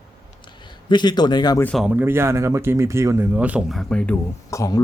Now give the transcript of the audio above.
วิธีตรวจนาฬิกามือสองมันก็ไม่ยากนะครับ เมื่อกี้มีพี่คนหนึ่งก็ส่งหักมาให้ดูของ